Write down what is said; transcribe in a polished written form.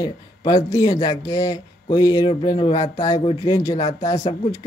पढ़ती हैं जाके, कोई एरोप्लेन उड़ाता है, कोई ट्रेन चलाता है, सब कुछ।